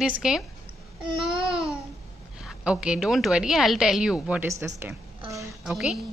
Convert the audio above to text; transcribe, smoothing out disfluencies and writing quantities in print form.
This game? No. Okay, don't worry, I'll tell you what is this game. Okay.